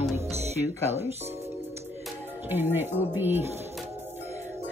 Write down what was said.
Only two colors, and it will be